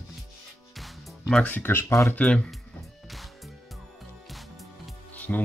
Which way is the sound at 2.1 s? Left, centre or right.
Centre.